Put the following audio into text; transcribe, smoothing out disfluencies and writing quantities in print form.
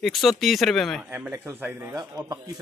130 रुपये में। हाँ, M L XL size रहेगा और पक्की।